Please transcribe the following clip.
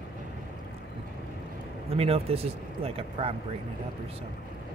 Let me know if this is like a problem breaking it up or something.